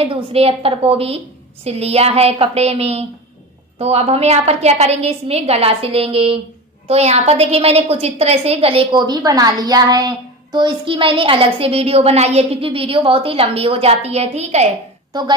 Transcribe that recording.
दूसरे अस्तर को भी सिल लिया है कपड़े में। तो अब हम यहाँ पर क्या करेंगे, इसमें गला सिलेंगे। तो यहाँ पर देखिए मैंने कुछ इस तरह से गले को भी बना लिया है। तो इसकी मैंने अलग से वीडियो बनाई है क्योंकि वीडियो बहुत ही लंबी हो जाती है, ठीक है। तो।